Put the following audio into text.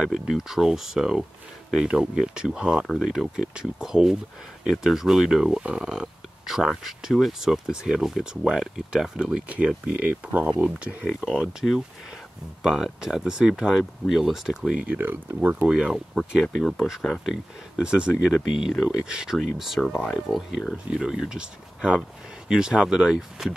It neutral so they don't get too hot or they don't get too cold. If there's really no traction to it, so if this handle gets wet, it definitely can be a problem to hang on to. But at the same time, realistically, you know, we're going out, we're camping, we're bushcrafting. This isn't going to be, you know, extreme survival here. You know, you just have the knife to